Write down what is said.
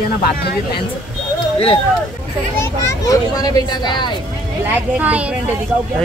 ना, बाद में भी पहन सकते। तुम्हारा बेटा गया है। ब्लैक है, डिफरेंट है, दिखाओ क्या?